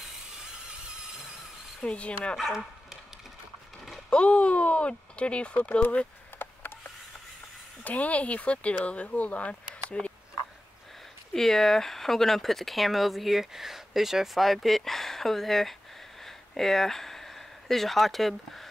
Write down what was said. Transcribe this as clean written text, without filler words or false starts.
Let me zoom out some. Oh, did he flip it over? Dang it, he flipped it over. Hold on. Yeah, I'm gonna put the camera over here. There's our fire pit over there. Yeah, there's a hot tub.